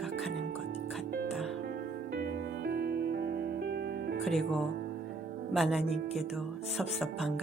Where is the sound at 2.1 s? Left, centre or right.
Right.